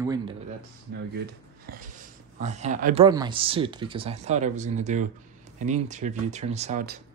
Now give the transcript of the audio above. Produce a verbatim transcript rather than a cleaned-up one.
Window, that's no good. I ha- I brought my suit because I thought I was gonna do an interview. Turns out.